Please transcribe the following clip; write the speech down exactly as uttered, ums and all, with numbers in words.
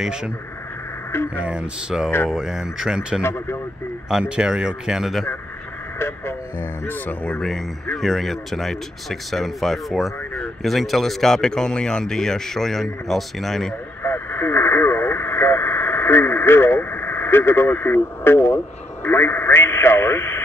And so in Trenton, Ontario, Canada. And so we're being hearing it tonight, six seven five four, using telescopic only on the uh, Choyong L C ninety. Two zero three zero, visibility four, light rain showers.